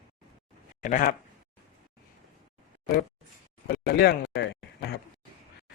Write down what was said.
เห็นไหมครับ ปึ๊บ คนละเรื่องเลยนะครับ